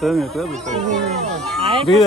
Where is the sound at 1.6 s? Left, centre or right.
Centre.